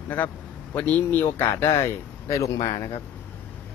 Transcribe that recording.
นะครับ วันนี้มีโอกาสได้ลงมานะครับ